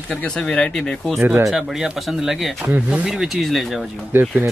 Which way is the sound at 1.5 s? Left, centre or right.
Centre.